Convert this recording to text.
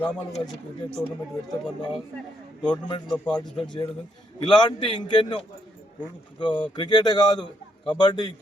గ్రామాలు కలిసి cricket tournament పెడితే వాళ్ళు టోర్నమెంట్లో పార్టిసిపేట్ చేయడం, ఇలాంటి ఇంకెన్నో, క్రికెటే కాదు, కబడ్డీ.